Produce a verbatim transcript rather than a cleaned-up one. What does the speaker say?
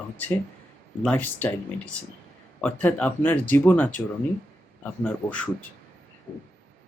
হচ্ছে lifestyle medicine, অর্থাৎ আপনার জীবন আচরণই আপনার ওষুধ।